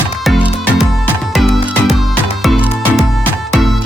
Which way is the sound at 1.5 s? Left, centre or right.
Left.